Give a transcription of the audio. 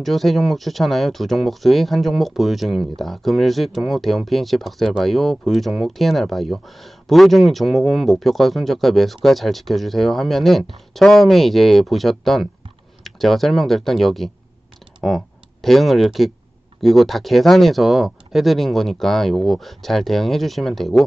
주 세 종목 추천하여 두 종목 수익, 한 종목 보유 중입니다. 금일 수익 종목 대원 PNC 박셀바이오, 보유 종목 TNR바이오. 보유 중인 종목은 목표가, 손절가, 매수가 잘 지켜주세요 하면은 처음에 이제 보셨던 제가 설명드렸던 여기 대응을 이렇게 이거 다 계산해서 해드린 거니까 요거 잘 대응해 주시면 되고.